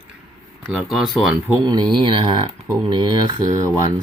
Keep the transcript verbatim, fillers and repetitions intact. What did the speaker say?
แล้วก็ส่วนพรุ่งนี้นะฮะ พรุ่งนี้ก็คือวัน